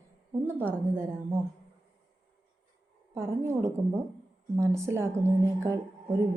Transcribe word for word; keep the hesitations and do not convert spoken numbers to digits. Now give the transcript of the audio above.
ഒന്ന് പറഞ്ഞു തരാമോ? പറഞ്ഞു കൊടുക്കുമ്പോൾ മനസ്സിലാക്കുന്നതിനേക്കാൾ ഒരു.